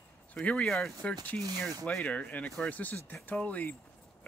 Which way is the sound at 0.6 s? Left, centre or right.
Centre.